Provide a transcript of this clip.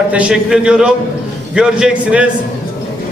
Teşekkür ediyorum. Göreceksiniz.